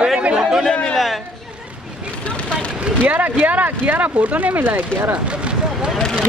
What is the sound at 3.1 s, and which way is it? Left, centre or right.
Speech, right.